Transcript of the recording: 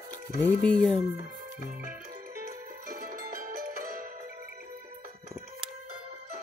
Maybe.